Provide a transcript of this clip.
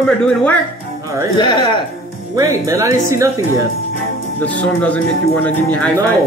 Doing work. All right. Yeah. Wait, man, I didn't see nothing yet. The storm doesn't make you want to give me high five?